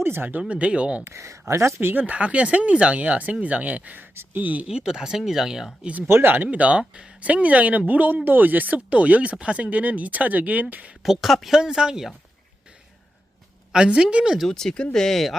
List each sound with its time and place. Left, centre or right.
0.0 s speech: right
0.4 s speech: centre
1.0 s speech: right
1.8 s speech: right
2.0 s speech: right
4.6 s speech: centre
5.8 s speech: centre
6.1 s speech: right
11.0 s speech: centre
13.7 s speech: centre
14.3 s speech: centre